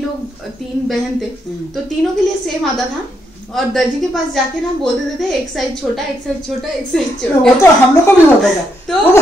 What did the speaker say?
लोग तीन बहन थे, तो तीनों के लिए सेम आता था और दर्जी के पास जाके ना बोल देते थे एक साइज छोटा, एक साइज छोटा, एक साइज छोटा। वो तो हम लोग को भी होता था। तो।